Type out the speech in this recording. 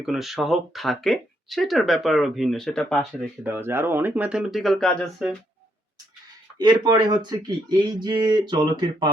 কোনো সহগ থাকে, সেটার ব্যাপারও ভিন্ন, সেটা পাশে রেখে দেওয়া যায়। আরো অনেক ম্যাথমেটিক্যাল কাজ আছে। এরপরে হচ্ছে কি, এই যে চলকের।